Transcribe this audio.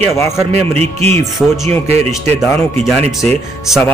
के अवाखिर में अमरीकी फौजियों के रिश्तेदारों की जानिब से।